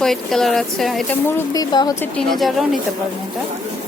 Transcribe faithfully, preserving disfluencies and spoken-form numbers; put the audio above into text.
White colour আছে। এটা মুরব্বি বা হচ্ছে টিনেজাররাও নিতে পারবেন এটা।